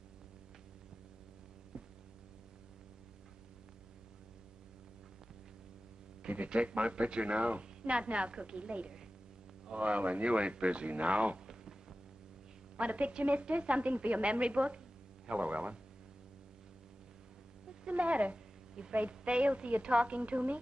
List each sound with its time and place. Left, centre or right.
1.7 s hum: right
6.2 s a sound: right
6.8 s a woman's voice: right
12.7 s a woman's voice: right
17.8 s a woman's voice: right